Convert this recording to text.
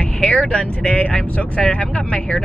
My hair done today. I'm so excited. I haven't gotten my hair done.